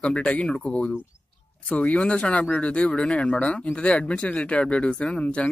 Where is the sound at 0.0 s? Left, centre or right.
Left.